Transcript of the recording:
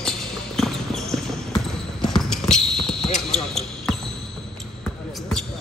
I got.